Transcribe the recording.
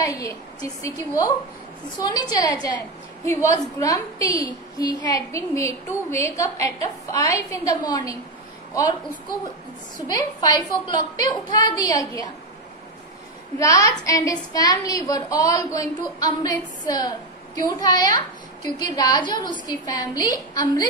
चाहिए जिससे कि वो सोने चला जाए। He was grumpy. He had been made to wake up at 5 in the morning. और उसको सुबह 5 o'clock पे उठा दिया गया। Raj and his family were all going to Amritsar. क्यों उठाया? क्योंकि राज और उसकी फैमिली अमृतसर।